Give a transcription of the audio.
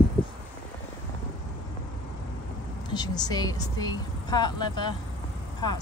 As you can see, it's the part leather, part